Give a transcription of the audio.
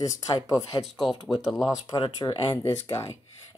This type of head sculpt with the Lost Predator and this guy.